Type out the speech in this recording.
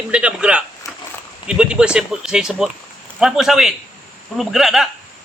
Mereka bergerak. Tiba-tiba saya sebut kelapa sawit. Perlu bergerak tak?